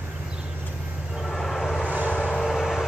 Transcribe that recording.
(no speech)